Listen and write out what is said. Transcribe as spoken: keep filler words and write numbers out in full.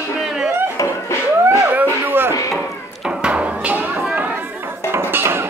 Minute.